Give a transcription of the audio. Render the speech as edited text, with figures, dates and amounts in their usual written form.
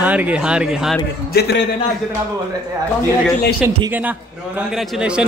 हार गए, हार गए, हार गए। जीत रहे थे ना, जितना बोल रहे थे यार। कॉन्ग्रेचुलेशन, ठीक है ना, कॉन्ग्रेचुलेशन।